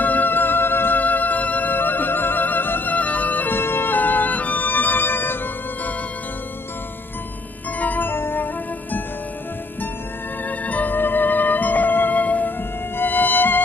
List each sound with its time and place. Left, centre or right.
0.0 s music: left
3.5 s music: left
7.8 s music: left
8.1 s music: left
10.6 s music: left